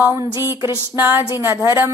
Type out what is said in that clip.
मौञ्जी कृष्णाजिनधरं।